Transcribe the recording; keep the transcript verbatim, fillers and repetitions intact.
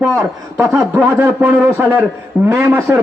পর তথা দু হাজার পনেরো সালের মে মাসের।